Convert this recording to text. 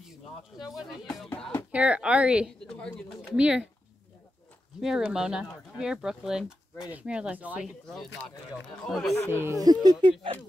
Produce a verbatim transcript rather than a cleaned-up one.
Here, Ari. Come here. Come here, Ramona. Come here, Brooklyn. Come here, Lexi. Let's see.